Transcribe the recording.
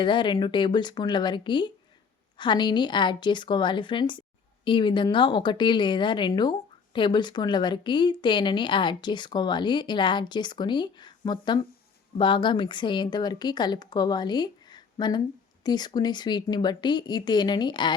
లేదా 2 టేబుల్ స్పూన్ల వరకు హనీని యాడ్ చేసుకోవాలి ఫ్రెండ్స్. ఈ విధంగా 1 లేదా 2 టేబుల్ స్పూన్ల వరకు తేనెని యాడ్ చేసుకోవాలి. ఇలా యాడ్ చేసుకుని మొత్తం బాగా మిక్స్ అయ్యేంత వరకు కలుపుకోవాలి. మనం తీసుకునే స్వీట్ని బట్టి ఈ తేనెని యాడ్.